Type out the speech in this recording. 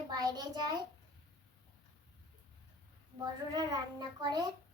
বাইরে যায়, বড়রা রান্না করে।